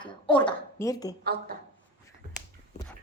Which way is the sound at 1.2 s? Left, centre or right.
Right.